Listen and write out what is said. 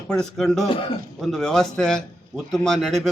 ಪಡಿಸ್ಕೊಂಡು ಒಂದು ವ್ಯವಸ್ಥೆ ಉತ್ತಮ ನಡಿಬೇಕು.